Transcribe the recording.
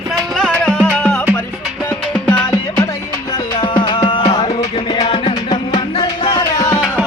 నల్లారా పరిశుభ్రంగా ఉండాలి మన ఇళ్ళల్లా. ఆరోగ్యమే ఆనందం అన్నల్లారా.